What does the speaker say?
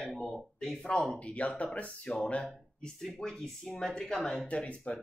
Dei fronti di alta pressione distribuiti simmetricamente rispetto